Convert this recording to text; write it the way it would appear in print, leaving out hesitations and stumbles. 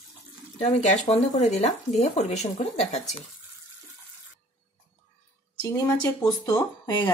তো আমি গ্যাস বন্ধ করে দিলাম, দিয়ে পরিবেশন করে দেখাচ্ছি। চিংড়ি মাছের পোস্ত হয়ে গেল।